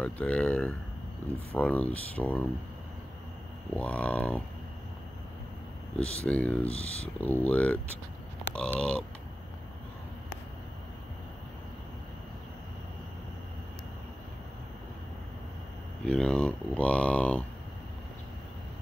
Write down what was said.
Right there in front of the storm. Wow. This thing is lit up. You know, wow.